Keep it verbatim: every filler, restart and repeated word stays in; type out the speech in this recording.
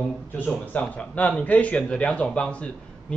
就是我们上传。那你可以选择两种方式。你。